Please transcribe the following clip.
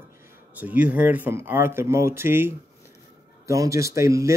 So you heard from Arthur Motee. Don't just stay